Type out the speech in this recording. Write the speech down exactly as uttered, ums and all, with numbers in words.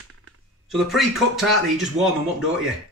So they're pre-cooked, aren't they? You just warm them up, don't you?